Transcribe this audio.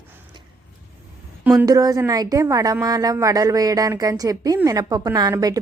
ముందు రోజు నైటే వడమాల వడలు వేయడానికి అని చెప్పి మినపప్పు నానబెట్టి